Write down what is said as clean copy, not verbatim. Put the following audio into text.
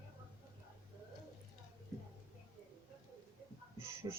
Şu.